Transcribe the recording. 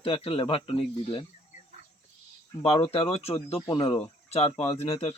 তো একটা liver tonic দিলেন, 12, 13, 14, 15, 4-5 দিন হয়তো।